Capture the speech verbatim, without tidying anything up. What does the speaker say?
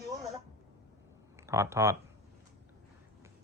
ถอดถอด